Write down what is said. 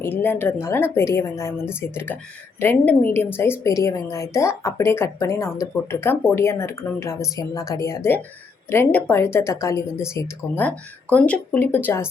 இல்லைன்றதுனால நான் பெரிய வெங்காயம் வந்து சேர்த்துருக்கேன். 2 மீடியம் சைஸ் பெரிய வெங்காயத்தை அப்படியே கட் பண்ணி நான் வந்து போட்டிருக்கேன். பொடியாக நறுக்கணுன்ற அவசியம்லாம் கிடையாது. 2 பழுத்த தக்காளி வந்து சேர்த்துக்கோங்க. கொஞ்சம் புளிப்பு ஜாஸ்தி.